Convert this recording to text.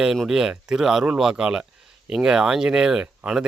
என்னுடைய திரு அருள் வாக்கால் இங்கே ஆஞ்சநேயர்.